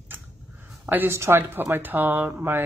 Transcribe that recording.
I just tried to put my